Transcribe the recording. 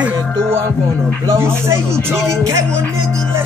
Through, I'm gonna blow. You say you GDK, well nigga, let's.